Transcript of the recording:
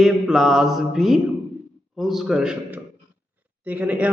Plus B whole স্কোয়ারের সূত্র। তো এখানে এ।